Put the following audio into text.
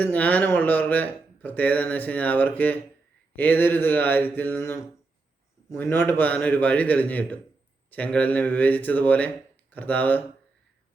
ജ്ഞാനമുള്ളവരുടെ പ്രത്യേകത എന്ന് വെച്ച് കഴിഞ്ഞാൽ അവർക്ക് ഏതൊരു കാര്യത്തിൽ നിന്നും മുന്നോട്ട് പോകാനൊരു വഴി തെളിഞ്ഞു കിട്ടും. ചെങ്കടലിനെ വിവേചിച്ചതുപോലെ കർത്താവ്.